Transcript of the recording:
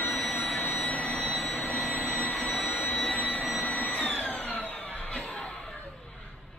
(no speech)